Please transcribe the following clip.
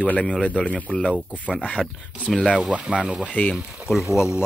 Wa lam yulid wa lam yakul lahu kufuwan ahad. Bismillahirrahmanirrahim. Qul huwallahu.